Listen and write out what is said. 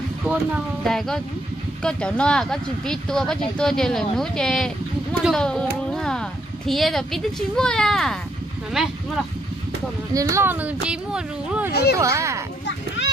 Tua nào. Đại có chỗ nó có chỉ biết tua, có chỉ tua thì là núi chè mua đâu hả? Thì là biết chỉ mua à. Mẹ, mua rồi. Nên lo nó chỉ mua đủ rồi rồi à.